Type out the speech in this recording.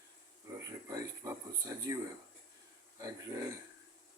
Proszę Państwa, posadziłem. Także.